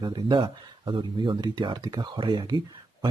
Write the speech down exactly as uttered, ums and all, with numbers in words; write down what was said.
ಇರೋದ್ರಿಂದ ಅದು ನಿಮಗೆ ಒಂದು ರೀತಿ ಆರ್ಥಿಕ ಹೊರೆಯಾಗಿ.